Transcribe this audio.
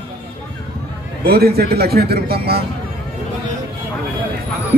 బోధింశెట్టి Lakshmi Tirupatamma.